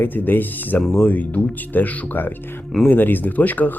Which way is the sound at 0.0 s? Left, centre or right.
Left.